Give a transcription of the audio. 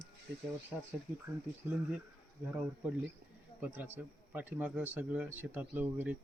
त्याच्यावर short circuit होऊन ते थिलंगे घरावर पडले पत्राचं. पाठीमागं सगळं शेतातलं वगैरे.